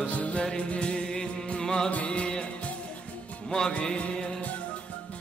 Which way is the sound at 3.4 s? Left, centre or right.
Centre.